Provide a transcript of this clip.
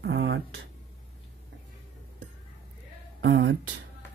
8 8।